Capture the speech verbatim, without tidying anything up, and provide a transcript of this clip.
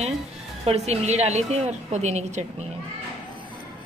थोड़ी सी इमली डाली थी और पुदीने की चटनी है।